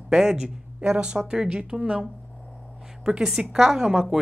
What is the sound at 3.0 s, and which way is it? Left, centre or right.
Speech, centre.